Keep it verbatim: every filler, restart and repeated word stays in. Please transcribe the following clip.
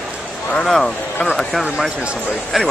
I don't know. Kind of, it kind of reminds me of somebody. Anyway.